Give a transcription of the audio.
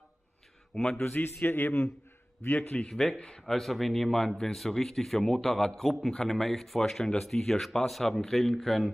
Und du siehst hier eben wirklich weg. Also wenn es so richtig für Motorradgruppen, kann ich mir echt vorstellen, dass die hier Spaß haben, grillen können.